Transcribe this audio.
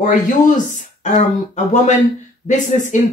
Or use a woman business.